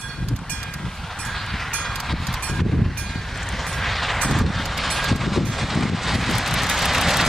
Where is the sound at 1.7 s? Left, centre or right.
Centre.